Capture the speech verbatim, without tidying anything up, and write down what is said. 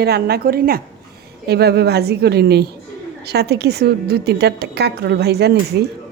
রান্না করি না, এভাবে ভাজি করে নেই। সাথে কিছু দুই তিনটা কাঁকরোল ভাইজা নিছি।